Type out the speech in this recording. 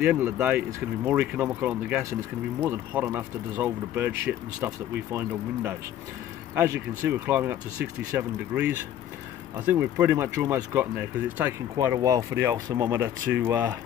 The end of the day, it's going to be more economical on the gas, and it's going to be more than hot enough to dissolve the bird shit and stuff that we find on windows. As you can see, we're climbing up to 67 degrees. I think we've pretty much almost gotten there because it's taking quite a while for the old thermometer to